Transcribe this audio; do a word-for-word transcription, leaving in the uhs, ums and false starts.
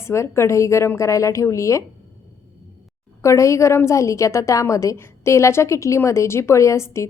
वर कढई गरम करायला ठेवली आहे. कढई गरम झाली की आता त्यामध्ये तेलाच्या किटलीमध्ये जी पळी असती.